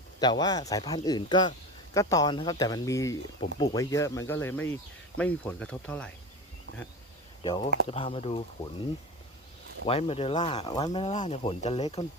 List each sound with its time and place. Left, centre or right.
0.2 s speech: centre
7.4 s speech: centre
9.8 s speech: centre